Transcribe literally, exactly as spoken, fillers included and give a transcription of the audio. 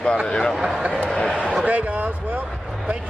About it, you know. Okay, guys. Well, thank you.